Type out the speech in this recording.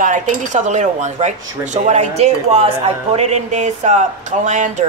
I think these are the little ones, right? So what I did was I put it in this colander.